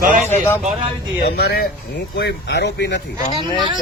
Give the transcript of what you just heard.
કરાવી દઈએ. અમારે હું કોઈ આરોપી નથી. તમને.